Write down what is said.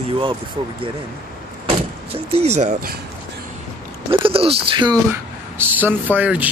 You all before we get in. Check these out. Look at those two Sunfire